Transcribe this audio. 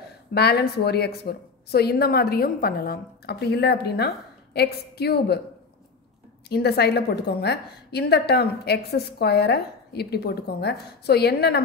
Balance ஒரு X வரும். So இந்த மாதிரியும் பண்ணலாம். அப்படி இல்லை அப்படின்னா எக்ஸ் கியூப் இந்த சைடில் போட்டுக்கோங்க. இந்த டேர்ம் எக்ஸ் ஸ்கொயரை இப்படி போட்டுக்கோங்க. ஸோ என்ன